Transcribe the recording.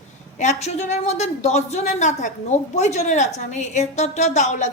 100 জনের মধ্যে 10 জনের না থাক, 90 জনের আছে। আমি এতটা দাও।